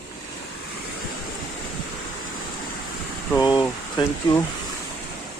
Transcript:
তো thank you.